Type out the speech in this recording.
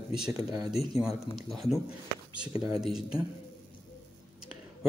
بشكل عادي كما راكم تلاحظوا، بشكل عادي جدا.